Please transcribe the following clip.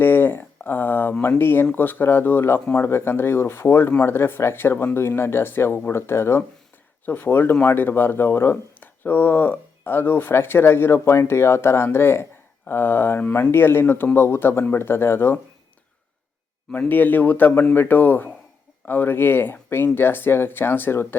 ಮಂಡಿ ಏನಕ್ಕೋಸ್ಕರ ಅದು ಲಾಕ್ ಮಾಡಬೇಕಂದ್ರೆ, ಇವರು ಫೋಲ್ಡ್ ಮಾಡಿದ್ರೆ ಫ್ರ್ಯಾಕ್ಚರ್ ಬಂದು ಇನ್ನೂ ಜಾಸ್ತಿ ಆಗೋಗ್ಬಿಡುತ್ತೆ ಅದು. ಸೊ ಫೋಲ್ಡ್ ಮಾಡಿರಬಾರ್ದು ಅವರು. ಸೊ ಅದು ಫ್ರ್ಯಾಕ್ಚರ್ ಆಗಿರೋ ಪಾಯಿಂಟ್ ಯಾವ ಥರ ಅಂದರೆ, ಮಂಡಿಯಲ್ಲಿನೂ ತುಂಬ ಊತ ಬಂದುಬಿಡ್ತದೆ ಅದು. ಮಂಡಿಯಲ್ಲಿ ಊತ ಬಂದುಬಿಟ್ಟು ಅವರಿಗೆ ಪೇಯ್ನ್ ಜಾಸ್ತಿ ಆಗೋಕ್ಕೆ ಚಾನ್ಸ್ ಇರುತ್ತೆ.